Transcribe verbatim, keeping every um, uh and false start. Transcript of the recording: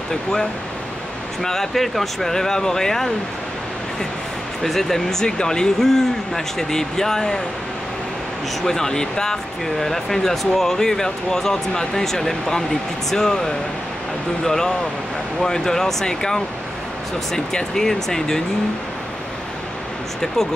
Quoi. Je me rappelle quand je suis arrivé à Montréal, je faisais de la musique dans les rues, je m'achetais des bières, je jouais dans les parcs. À la fin de la soirée, vers trois heures du matin, j'allais me prendre des pizzas à deux dollars ou un dollar cinquante sur Sainte-Catherine, Saint-Denis. J'étais pas gros.